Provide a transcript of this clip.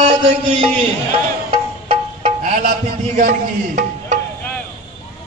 की, आयल अतिथिगण की।